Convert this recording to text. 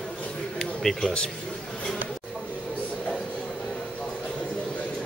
B plus.